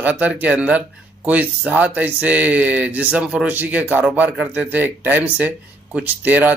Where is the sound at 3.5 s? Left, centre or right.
Right.